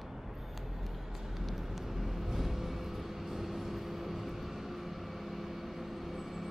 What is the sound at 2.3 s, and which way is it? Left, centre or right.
Vehicle, centre.